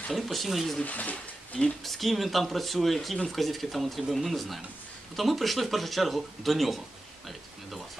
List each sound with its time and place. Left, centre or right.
0.1 s a man's voice: centre
0.8 s speech: left
1.9 s a man's voice: centre